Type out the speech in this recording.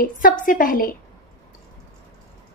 सबसे पहले।